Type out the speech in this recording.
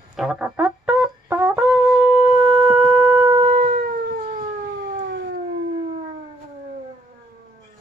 (no speech)